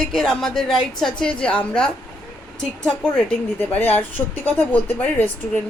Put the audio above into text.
আমাদের রাইটস আছে যে আমরা ঠিকঠাক করে রেটিং দিতে পারি আর সত্যি কথা বলতে পারি রেস্টুরেন্ট।